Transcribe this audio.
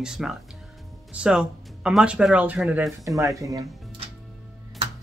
You smell it. So, a much better alternative, in my opinion.